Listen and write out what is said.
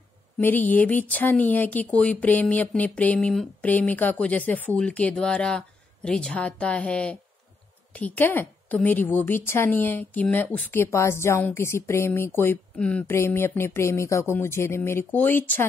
मेरी ये भी इच्छा नहीं है कि कोई प्रेमी अपनी प्रेमिका को जैसे फूल के द्वारा रिझाता है, ठीक है, तो मेरी वो भी इच्छा नहीं है कि मैं उसके पास जाऊं, किसी प्रेमी, कोई प्रेमी अपनी प्रेमिका को मुझे दे, मेरी कोई इच्छा।